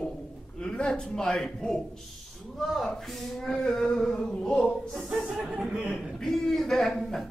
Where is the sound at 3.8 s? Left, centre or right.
Centre.